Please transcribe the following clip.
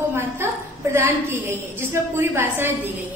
मान्यता प्रदान की गई है, जिसमें पूरी भाषाएं दी गई हैं।